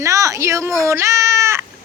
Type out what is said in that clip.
No, yumula.